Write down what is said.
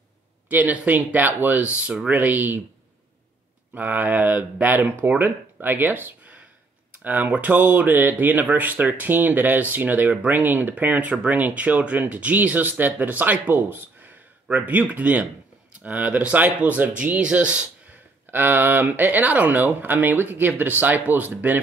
Didn't think that was really that important, I guess. We're told at the end of verse 13 that as, you know, the parents were bringing children to Jesus, that the disciples rebuked them. The disciples of Jesus, and I don't know. I mean, we could give the disciples the benefit.